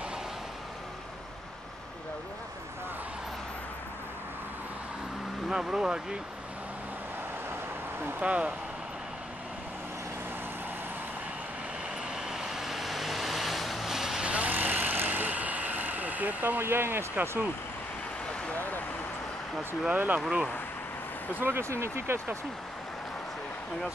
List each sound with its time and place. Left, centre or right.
5.5 s speech: centre
8.2 s speech: centre
12.2 s vehicle: centre
14.2 s vehicle: right
18.5 s vehicle: left
19.9 s speech: right
21.4 s speech: right
21.6 s speech: right